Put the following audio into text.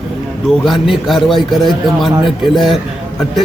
दोघांनी कारवाई करायचं मान्य केलंय.